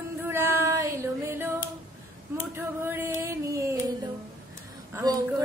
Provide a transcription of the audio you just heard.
বন্ধুরা এলোমেলো মুঠো ভরে নিয়ে এলো।